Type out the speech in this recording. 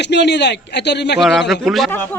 নিয়ে যায় এত। আপনি পুলিশ।